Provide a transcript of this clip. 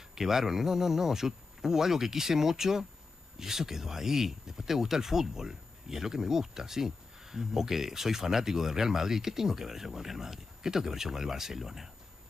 Qué bárbaro. No, no, no. Yo hubo algo que quise mucho y eso quedó ahí. Después te gusta el fútbol y es lo que me gusta, sí. O que soy fanático del Real Madrid. ¿Qué tengo que ver yo con el Real Madrid? ¿Qué tengo que ver yo con el Barcelona?